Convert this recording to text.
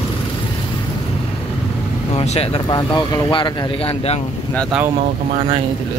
Ngosek terpantau keluar dari kandang, nggak tahu mau kemana ini dulur.